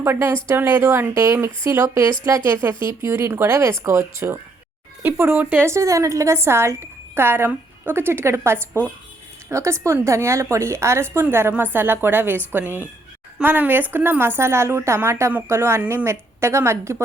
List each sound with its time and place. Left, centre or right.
0.0 s a woman's voice: right
5.7 s a woman's voice: right